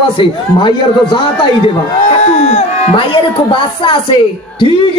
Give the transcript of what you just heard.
আছে, মাইয়ার তো যা তাই দেবা। কাকু মাইয়ের খুব বাচ্চা আছে। ঠিক।